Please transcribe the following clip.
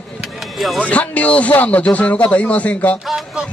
韓流ファンの女性の方いませんか？